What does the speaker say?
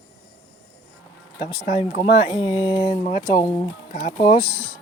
Tapos na kami kumain, mga chong. Tapos,